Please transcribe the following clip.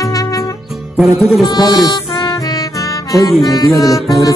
Para todos los padres, hoy en el Día de los Padres.